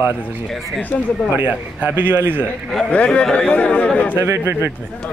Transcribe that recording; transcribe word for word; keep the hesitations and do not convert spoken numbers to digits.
बात है सर जी, बढ़िया। Happy Diwali sir. Wait wait sir, wait wait wait.